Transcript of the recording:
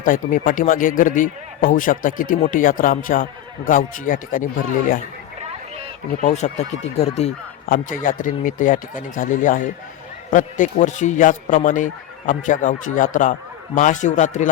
आहे. तुम्ही पाठीमागे गर्दी पाहू शकता, किती मोठी यात्रा आमच्या गावची या ठिकाणी भरलेली आहे. तुम्ही पाहू शकता किती गर्दी आमच्या यात्रेनिमित्त या ठिकाणी झालेली आहे. प्रत्येक वर्षी याचप्रमाणे आमच्या गावची यात्रा महाशिवरात्रीला.